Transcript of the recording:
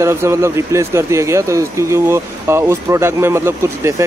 तरफ से मतलब रिप्लेस कर दिया गया, तो क्योंकि वो उस प्रोडक्ट में मतलब कुछ डिफेक्ट।